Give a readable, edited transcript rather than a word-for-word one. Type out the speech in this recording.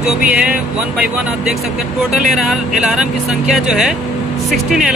जो भी है one by one आप देख सकते हैं। टोटल अलार्म की संख्या जो है 16।